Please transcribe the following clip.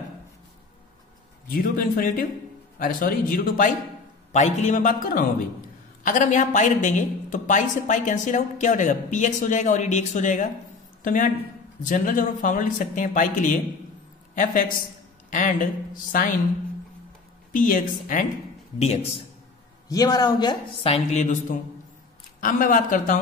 0 to infinity, अरे sorry 0 to pi, पाई के लिए मैं बात कर रहा हूं अभी। अगर हम यहाँ पाई रख देंगे तो पाई से pi cancel out क्या हो जाएगा, पी एक्स हो जाएगा और ये डी एक्स हो जाएगा। तो हम यहाँ जनरल जो फार्मूला लिख सकते हैं पाई के लिए f x and sine p x and d x. ये हमारा हो गया साइन के लिए दोस्तों। अब मैं बात करता हूं।